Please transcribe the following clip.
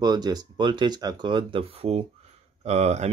voltage across the four, I